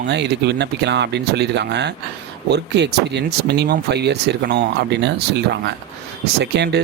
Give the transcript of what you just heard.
இதுக்கு விண்ணப்பிக்கலாம் அப்படின்னு சொல்லியிருக்காங்க. Work experience minimum 5 years இருக்கணும் அப்படின்னு சொல்கிறாங்க. செகண்டு.